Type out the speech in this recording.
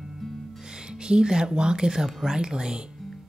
He that walketh uprightly